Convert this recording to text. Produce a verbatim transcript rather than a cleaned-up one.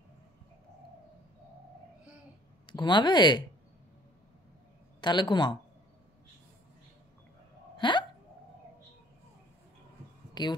ঘুমাবে? তাহলে ঘুমাও। হ্যাঁ, কি?